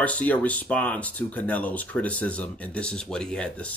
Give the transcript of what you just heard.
Garcia responds to Canelo's criticism, and this is what he had to say.